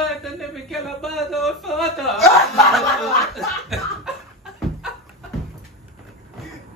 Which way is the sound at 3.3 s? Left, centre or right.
Centre.